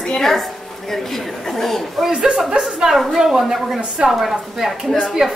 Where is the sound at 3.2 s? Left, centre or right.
Centre.